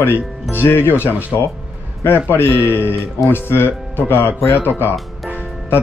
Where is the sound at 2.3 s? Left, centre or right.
Left.